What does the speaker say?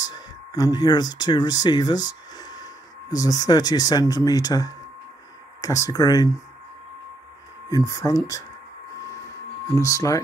And here are the two receivers. There's a 30 centimetre Cassegrain in front and a slightly